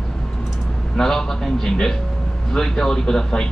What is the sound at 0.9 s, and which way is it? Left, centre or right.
Speech, centre.